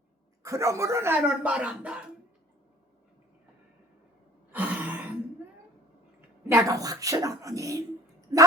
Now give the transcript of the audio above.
그러므로 나는 말한다. 내가 확신하노니.